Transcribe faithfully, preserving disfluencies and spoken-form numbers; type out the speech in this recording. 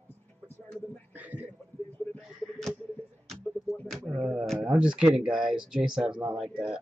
Uh, I'm just kidding, guys. J S A V's not like that.